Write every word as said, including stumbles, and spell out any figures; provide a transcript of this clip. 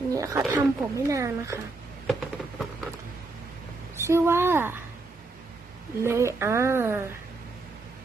นี่ค่ะทำผมให้นางนะคะ ชื่อว่า เลอา